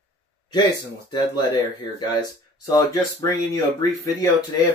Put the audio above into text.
Jason with Dead Lead Air here, guys. So just bringing you a brief video today.